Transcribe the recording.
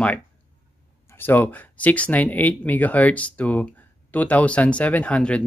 So 698 MHz to 2700